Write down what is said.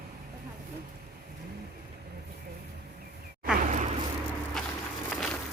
ค่ะ